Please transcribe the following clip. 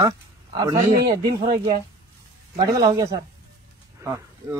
और सर नहीं है, दिन भर हो गया, बाटी वाला हो गया सर। हाँ।